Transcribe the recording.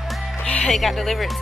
It got delivered.